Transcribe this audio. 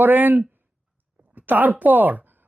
করেন। তারপর